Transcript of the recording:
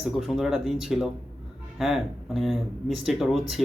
খুব সুন্দর একটা দিন ছিল। হ্যাঁ, মানে মিষ্টি একটা রোদ ছিল।